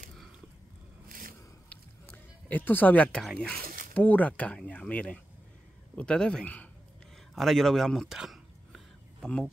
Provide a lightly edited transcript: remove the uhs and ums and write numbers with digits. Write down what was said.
Esto sabe a caña, pura caña, miren. Ustedes ven. Ahora yo les voy a mostrar. Vamos.